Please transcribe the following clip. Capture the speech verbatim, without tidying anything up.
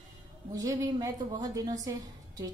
मुझे भी, मैं तो बहुत दिनों से।